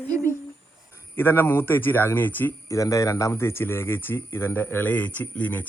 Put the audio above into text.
ഇതെന്റെ മൂത്ത ചേച്ചി രാഗിണി ചേച്ചി, ഇതെന്റെ രണ്ടാമത്തെ ചേച്ചി ലേഖ ചേച്ചി, ഇതെന്റെ ഇളയ ചേച്ചി ലീന ചേച്ചി.